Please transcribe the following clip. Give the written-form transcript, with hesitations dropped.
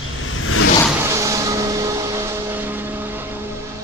(no speech)